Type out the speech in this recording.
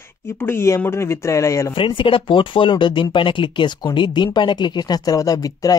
ఇప్పుడు ఈ అమౌంట్ని విత్డ్రా ఎలా చేయాలి ఫ్రెండ్స్, ఇక్కడ పోర్ట్ఫోలియో ఉంటుంది, దీనిపైన క్లిక్ చేసుకోండి. దీనిపైన క్లిక్ చేసిన తర్వాత విత్డ్రా